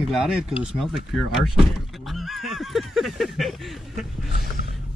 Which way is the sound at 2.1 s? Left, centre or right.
Centre.